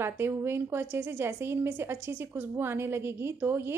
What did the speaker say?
चलाते हुए इनको अच्छे से, जैसे ही इनमें से अच्छी सी खुशबू आने लगेगी तो ये।